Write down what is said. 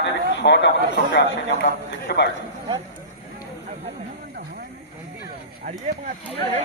Shot আমাদের চোখে আসেনি, আমরা দেখতে পাইনি।